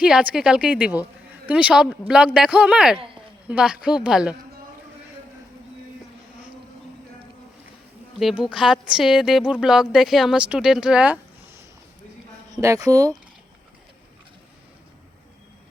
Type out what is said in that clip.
আজকে কালকেই দিব। তুমি সব ব্লগ দেখো আমার? বাহ, খুব ভালো। দেবু খাচ্ছে, দেবুর ব্লগ দেখে আমার স্টুডেন্টরা। দেখো।